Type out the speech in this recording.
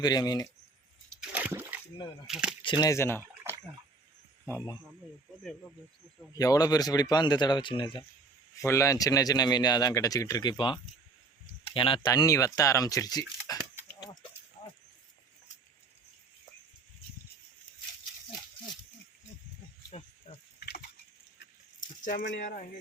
பெரிய மீன். சின்னதுதானா? ஆமாம். எவ்வளோ பெருசு பிடிப்பான், இந்த தடவை சின்னது தான். ஃபுல்லாக சின்ன சின்ன மீனாக தான் கிடச்சிக்கிட்டு இருக்கு இப்போ. ஏன்னா தண்ணி வத்த ஆரம்பிச்சிருச்சு. மணி நேரம்.